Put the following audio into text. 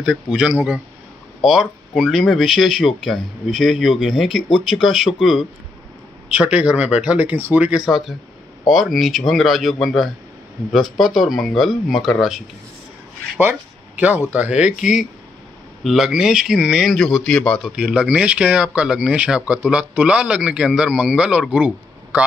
एक पूजन होगा। और कुंडली में विशेष योग क्या है? विशेष योग ये है कि उच्च का शुक्र छठे घर में बैठा लेकिन सूर्य के साथ है और नीचभंग राजयोग बन रहा है। बृहस्पति और मंगल मकर राशि के। पर क्या होता है कि लग्नेश की मेन जो होती है बात होती है, लग्नेश क्या है आपका? लग्नेश है आपका तुला। तुला लग्न के अंदर मंगल और गुरु।